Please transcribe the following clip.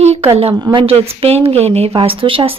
ही कलम म्हणजेच पेन घेणे वास्तुशास्त्र.